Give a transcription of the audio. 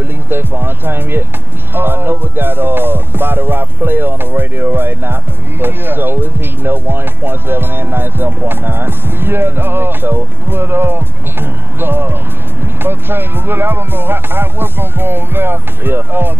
Release date for Untamed yet? I know we got Body Rock Player on the radio right now. Yeah. So it's heating up 1.7 and 97.9. Yeah, so but Untamed, really, I don't know how what's gonna go on now. Yeah.